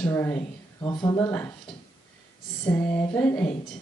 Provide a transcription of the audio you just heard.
3, off on the left. 7, 8.